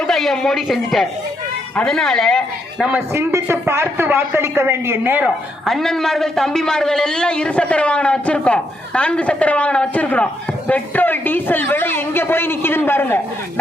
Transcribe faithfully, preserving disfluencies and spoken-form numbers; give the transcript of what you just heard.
ஐயா மோடி செஞ்சிட்டார். அதனால நம்ம சிந்தித்து பார்த்து வாக்களிக்க வேண்டிய நேரம். அண்ணன்மார்கள் தம்பிமார்கள் எல்லாம் இரு சக்கர வாகனம் வச்சிருக்கோம், நான்கு சக்கர வாகனம் வச்சிருக்கிறோம். பெட்ரோல் டீசல் விலை எங்க போய் நிக்குதுன்னு பாருங்க.